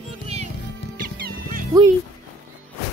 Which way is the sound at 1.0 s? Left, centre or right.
Right.